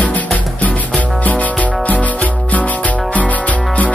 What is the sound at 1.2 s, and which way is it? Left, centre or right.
Music, left.